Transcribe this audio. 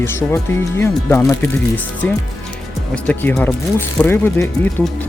Підвішувати її, да, на підвісці. Ось такий гарбуз, привиди, і тут.